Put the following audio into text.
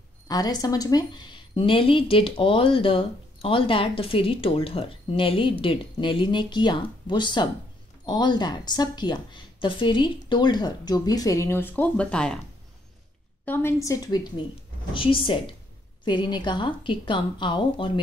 आ रहा है समझ में? Nelly did all that the fairy told her. Nelly did, Nelly ने किया वो सब, ऑल that सब किया, the fairy told her जो भी फेरी ने उसको बताया। Come and sit with me, she said. फेरी ने कहा कि कम आओ और मेरे